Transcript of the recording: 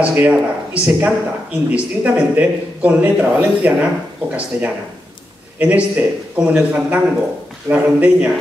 Rasgueada y se canta indistintamente con letra valenciana o castellana. En este, como en el fandango, la rondeña